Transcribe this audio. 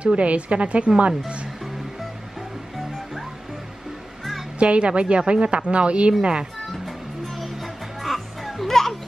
2 days, it's gonna take months. Chay là bây giờ phải tập ngồi im nè.